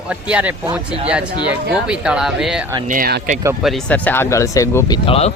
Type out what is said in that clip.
અત્યારે પહોંચી ગયા છીએ ગોપી તળાવે અને આ કંઈક પરિસર છે, આગળ છે ગોપી તળાવ.